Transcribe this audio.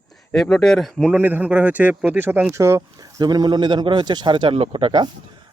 এই প্লটের মূল্য নির্ধারণ করা হয়েছে প্রতি শতাংশ জমির মূল্য নির্ধারণ করা হয়েছে 4.5 লক্ষ টাকা।